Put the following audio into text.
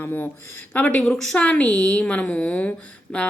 కాబట్టి వృక్షాన్ని మనము.